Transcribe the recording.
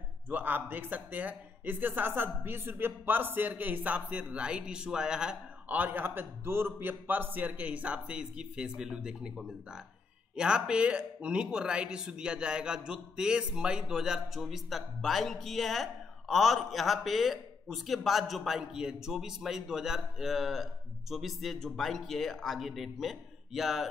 जो आप देख सकते हैं। इसके साथ साथ 20 रुपये पर शेयर के हिसाब से राइट इशू आया है और यहाँ पे 2 रुपये पर शेयर के हिसाब से इसकी फेस वैल्यू देखने को मिलता है। यहाँ पे उन्हीं को राइट इशू दिया जाएगा जो 23 मई 2024 तक बाइंग किए हैं और यहाँ पे उसके बाद जो बाइंग किए हैं 24 मई 2024 से जो बाइंग किए हैं आगे डेट में या।